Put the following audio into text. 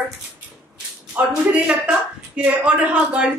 और मुझे नहीं लगता कि, और हाँ गार्लिक।